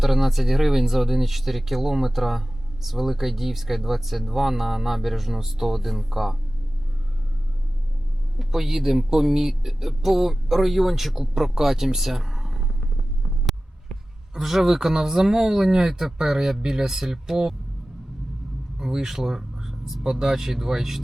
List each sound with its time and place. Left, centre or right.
0.0 s speech: centre
8.4 s speech: centre
14.3 s speech: centre
19.0 s speech: centre